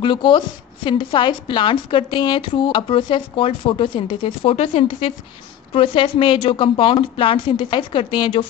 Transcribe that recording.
Glucose synthesise plants करते हैं through a process called photosynthesis. Photosynthesis process में जो compound plant synthesise करते हैं, जो